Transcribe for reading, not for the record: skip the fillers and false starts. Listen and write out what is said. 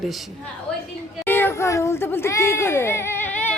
বেশি। করে উল্টে পাল্টে কি করে?